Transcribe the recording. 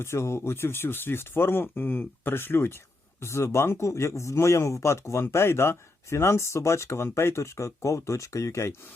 Оцю всю SWIFT форму пришлють з банку, як в моєму випадку OnePay, да, finance@onepay.co.uk.